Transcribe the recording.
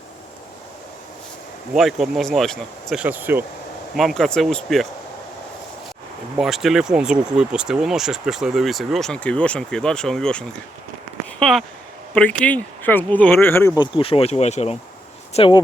Лайк однозначно. Це зараз все. Мамка, це успіх. Баш телефон з рук випустив, воно ще ж пішли, дивіться, вьошенки, вьошенки і далі вон вьошенки. Ха, прикинь, зараз буду гриб откушувати вечором. Це в